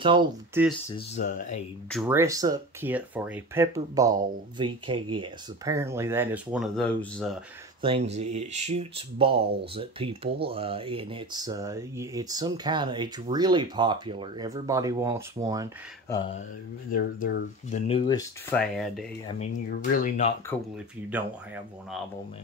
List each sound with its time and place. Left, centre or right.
0.0 s speech: centre
1.1 s speech: left
1.9 s speech: centre
7.8 s speech: right
16.9 s speech: left
17.7 s speech: left
18.5 s speech: centre
19.2 s speech: left
21.1 s speech: centre